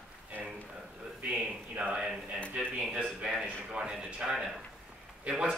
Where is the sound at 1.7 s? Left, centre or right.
Centre.